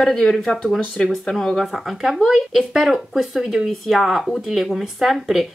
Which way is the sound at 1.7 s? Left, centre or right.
Centre.